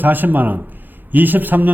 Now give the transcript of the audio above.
40만원, 23년.